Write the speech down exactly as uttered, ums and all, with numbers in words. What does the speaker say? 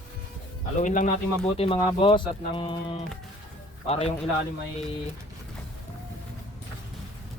Haluin lang natin mabuti mga boss at nang para yung ilalim ay.